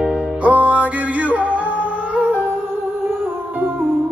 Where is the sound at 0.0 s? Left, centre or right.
Right.